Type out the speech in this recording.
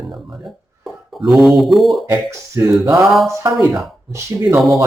된단 말이야. 로그 x가 3이다. 10이 넘어가.